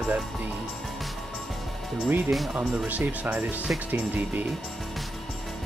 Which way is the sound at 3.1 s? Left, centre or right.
Right.